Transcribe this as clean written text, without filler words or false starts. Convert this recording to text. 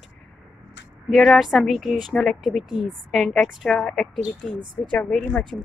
There are some recreational activities and extra activities which are very much